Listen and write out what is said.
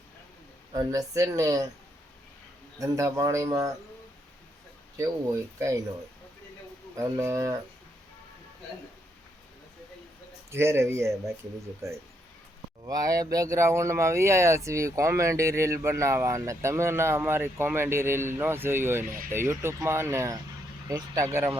અને છે ને ધંધા પાણીમાં કેવું હોય, કાંઈ ન હોય અને ઘેરે વીઆય, બાકી બીજું કાંઈ નહીં. વાહે બેકગ્રાઉન્ડમાં વીઆયા છીએ કોમેડી રીલ બનાવવા. અને તમે ના અમારી કોમેડી રીલ ન જોઈ હોય ને તો યુટ્યુબમાં અને ઇન્સ્ટાગ્રામમાં.